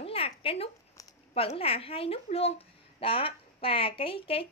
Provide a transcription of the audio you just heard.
Là cái nút, vẫn là hai nút luôn đó. Và cái.